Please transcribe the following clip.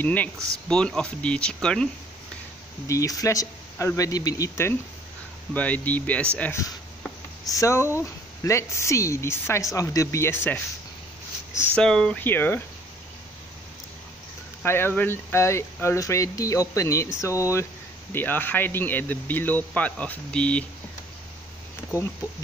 Next bone of the chicken, the flesh already been eaten by the BSF. So let's see the size of the BSF. So here I already opened it, so they are hiding at the below part of the.